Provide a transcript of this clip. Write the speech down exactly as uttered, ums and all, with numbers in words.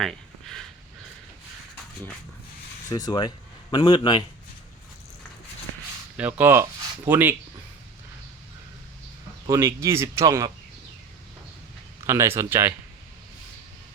นี่ครับ สวยๆ มันมืดหน่อย แล้วก็พูนิก พูนิก ยี่สิบ ช่องครับ ท่านใดสนใจ